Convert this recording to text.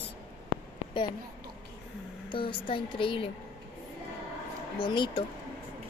Vean, todo está increíble, bonito.